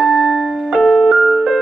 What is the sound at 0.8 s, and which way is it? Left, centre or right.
Keyboard, centre.